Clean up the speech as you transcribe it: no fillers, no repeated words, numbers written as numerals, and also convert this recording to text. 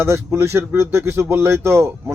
বাংলাদেশ পুলিশের বিরুদ্ধে কিছু বললেই তো।